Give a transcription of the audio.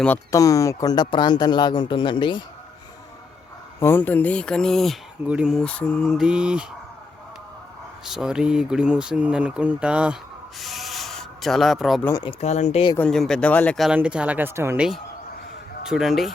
మొత్తం కొండ ప్రాంతం లాగా ఉంటుందండి, బాగుంటుంది. కానీ గుడి మూసింది, సారీ గుడి మూసింది అనుకుంటా. చాలా ప్రాబ్లం ఎక్కాలంటే, కొంచెం పెద్దవాళ్ళు ఎక్కాలంటే చాలా కష్టం అండి. చూడండి.